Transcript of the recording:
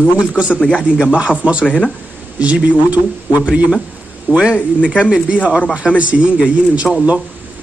نقول قصة نجاح دي نجمعها في مصر هنا، GB Auto وبريما، ونكمل بيها 4 5 سنين جايين ان شاء الله.